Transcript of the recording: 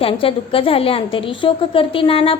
त्यांच्या दुःख झाले अंतरी. शोक करती नाना.